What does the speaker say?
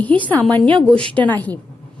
ही सामान्य गोष्ट नाही.